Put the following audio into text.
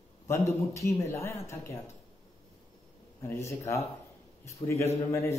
बंद मुट्ठी में लाया था क्या तू। मैंने जैसे कहा, इस पूरी गज़ल में मैंने।